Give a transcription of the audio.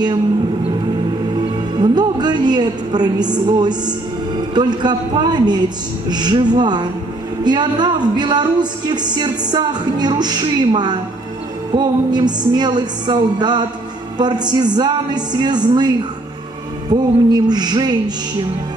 Много лет пронеслось, только память жива, и она в белорусских сердцах нерушима. Помним смелых солдат, партизан и связных, помним женщин.